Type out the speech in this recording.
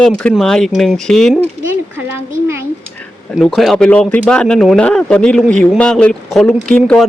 มขึ้นมาอีกหนึ่งชิ้น ได้หนูขอลองได้ไหม หนูค่อยเอาไปลองที่บ้านนะหนูนะ ตอนนี้ลุงหิวมากเลย ขอลุงกินก่อน